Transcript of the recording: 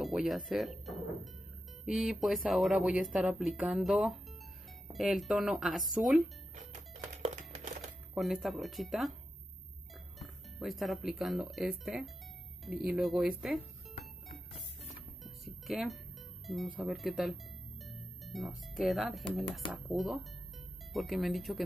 Voy a hacer. Y pues ahora voy a estar aplicando el tono azul con esta brochita. Voy a estar aplicando este y luego este. Así que vamos a ver qué tal nos queda. Déjenme la sacudo porque me han dicho que